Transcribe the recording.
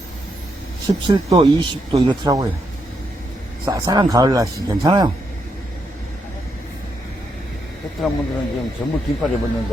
17도, 20도 이렇더라고요. 쌀쌀한 가을 날씨 괜찮아요. 베트남 분들은 지금 전부 긴팔 입었는데.